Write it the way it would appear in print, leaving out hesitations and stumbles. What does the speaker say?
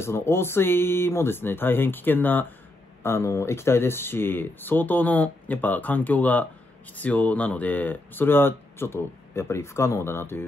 その王水もですね、大変危険な液体ですし、相当のやっぱ環境が必要なので、それはちょっとやっぱり不可能だなという。